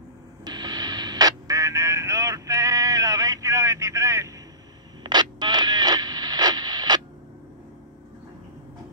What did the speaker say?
En el norte, la 20 y la 23. Vale.